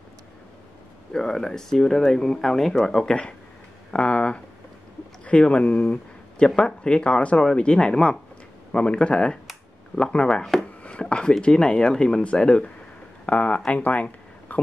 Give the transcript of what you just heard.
Rồi, đợi siêu đó đây cũng out nét rồi, ok. Khi mà mình chụp á thì cái cò nó sẽ lôi ra vị trí này đúng không? Và mình có thể lock nó vào ở vị trí này thì mình sẽ được an toàn.